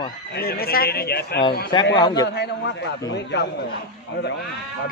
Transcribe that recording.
Nó sát. Sát quá không giật. Thấy nó ngoắt là tôi biết công rồi.